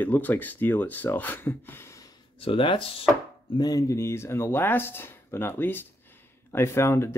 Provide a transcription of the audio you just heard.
It looks like steel itself. So that's manganese. And the last but not least, I found a